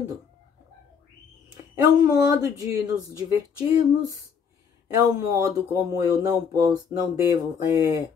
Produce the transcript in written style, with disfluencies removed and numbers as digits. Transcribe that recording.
É um modo de nos divertirmos, é um modo como eu não posso, não devo.